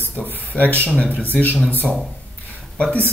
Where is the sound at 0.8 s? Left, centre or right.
Left.